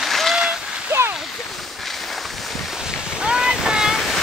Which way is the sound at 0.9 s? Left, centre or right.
Right.